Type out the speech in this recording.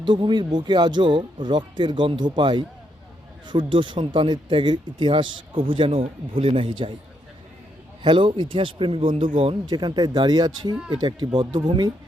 বধ্যভূমির বুকে আজও রক্তের গন্ধ পাই, সূর্য সন্তানের ত্যাগের ইতিহাস কভু যেন ভুলে নাহি যায়। হ্যালো ইতিহাসপ্রেমী বন্ধুগণ, যেখানটায় দাঁড়িয়ে আছি এটা একটি বধ্যভূমি।